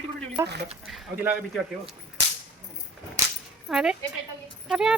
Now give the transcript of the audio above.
अहो, तिला भीती वाटते हो. अरे अरे.